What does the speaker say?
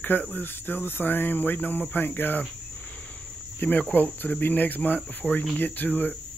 Cutlass still the same, waiting on my paint guy. Give me a quote, so it'll be next month before you can get to it.